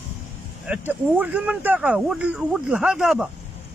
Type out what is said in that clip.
ولد المنطقة، ولد الهضبه.